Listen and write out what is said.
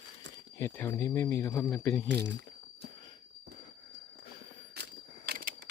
เห็ดแถวนี้ไม่มีแล้วเพราะมันเป็นหิน